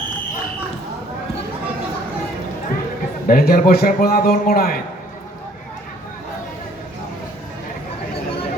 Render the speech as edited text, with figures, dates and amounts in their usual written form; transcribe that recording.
Danger position पुन्हा 2 गुण आहेत.